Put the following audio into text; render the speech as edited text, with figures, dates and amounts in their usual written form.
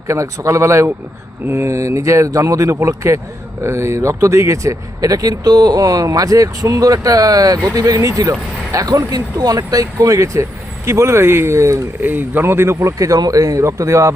কেন সকালবেলায় নিজের জন্মদিন উপলক্ষে রক্ত দিয়ে গেছে। এটা কিন্তু মাঝে সুন্দর একটা গতিবেগ নিয়েছিল, এখন কিন্তু অনেকটাই কমে গেছে। কি বলবে এই জন্মদিন উপলক্ষে রক্ত দেওয়া?